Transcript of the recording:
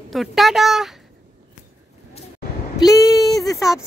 তো tata, please.